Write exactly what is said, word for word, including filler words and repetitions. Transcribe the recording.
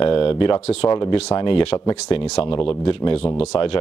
Bir aksesuarla bir sahneyi yaşatmak isteyen insanlar olabilir mezun olduğunda sadece.